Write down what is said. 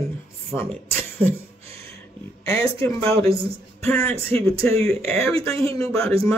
From it. You ask him about his parents, he would tell you everything he knew about his mother.